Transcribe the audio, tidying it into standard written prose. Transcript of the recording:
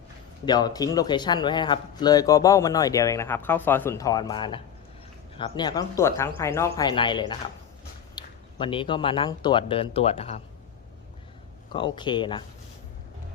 เดี๋ยวทิ้ง location ไว้ให้นะครับ เลย global มาหน่อยเดียวเองนะครับ เข้าซอยสุนทรมานะครับ เนี่ยก็ต้องตรวจทั้งภายนอกภายในเลยนะครับ วันนี้ก็มานั่งตรวจเดินตรวจนะครับ ก็โอเคนะ